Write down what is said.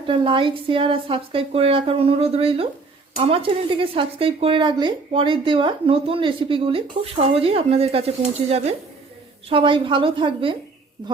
একটা like, share আর subscribe করে রাখার অনুরোধ রইল। আমার চ্যানেলটিকে সাবস্ক্রাইব করে রাখলে পরের দেওয়া নতুন রেসিপিগুলি খুব সহজেই আপনাদের কাছে পৌঁছে যাবে। সবাই ভালো থাকবেন।